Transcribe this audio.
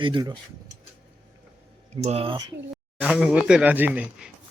এই দুটো। বা আমি হতে রাজি নেই।